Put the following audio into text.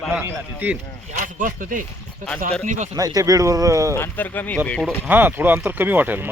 3. बसतं ते. नाही, त्या बेडवर अंतर कमी. जर थोडं, हां, थोडं अंतर कमी वाटेल.